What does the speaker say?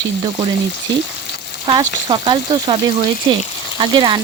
সিদ্ধ করে নিচ্ছি। ফার্স্ট সকাল তো সবে হয়েছে, আগে রান্না।